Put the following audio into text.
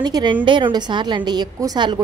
దానికి రెండే రెండు సార్లు అండి, ఎక్కువ సార్లు.